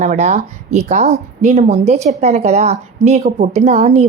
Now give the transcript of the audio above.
మనవడా, ఇక నేను ముందే చెప్పాను కదా, నీకు పుట్టిన నీ